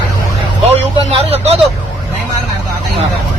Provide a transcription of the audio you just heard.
भाऊ, यू पण मारू शकतो तो. नाही मारणार तो आता.